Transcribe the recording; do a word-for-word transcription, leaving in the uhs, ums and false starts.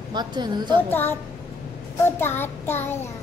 마트에는 의자가 어, 나, 어, 나다야.